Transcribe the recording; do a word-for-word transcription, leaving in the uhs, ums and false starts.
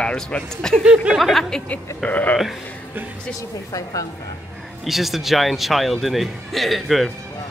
Embarrassment. Why? Did she pay five pounds for that? He's just a giant child, isn't he? Look at him.